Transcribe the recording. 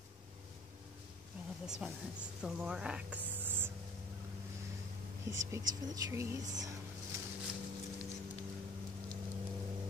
I love this one. It's the Lorax. He speaks for the trees.